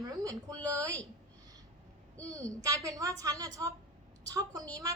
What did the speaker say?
มันไม่เหมือนคุณเลย กลายเป็นว่าฉันน่ะชอบคนนี้มาก